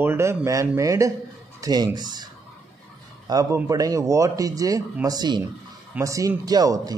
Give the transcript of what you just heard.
Man made things. अब हम पढ़ेंगे what is a machine. Machine क्या होती?